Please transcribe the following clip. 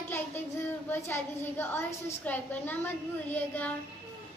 Like तक ज़रूर पहुंचा दीजिएगा और सब्सक्राइब करना मत भूलिएगा।